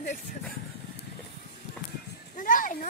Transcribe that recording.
Ну давай, ну.